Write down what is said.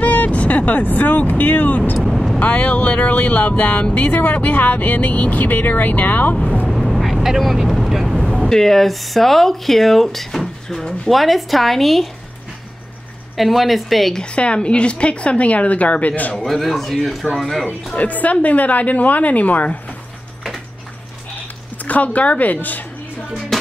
It. So cute. I literally love them. These are what we have in the incubator right now. I don't want to be pooped on. She is so cute. One is tiny and one is big. Sam, you just pick something out of the garbage. Yeah, what is you throwing out? It's something that I didn't want anymore. It's called garbage.